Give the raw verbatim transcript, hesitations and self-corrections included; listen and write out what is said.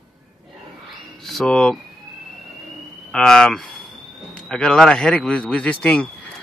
So um, I got a lot of headache with, with this thing.